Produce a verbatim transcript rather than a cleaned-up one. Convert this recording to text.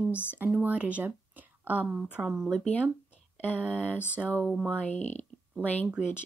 Name's Anwar Rajab, um, from Libya. Uh, so my language.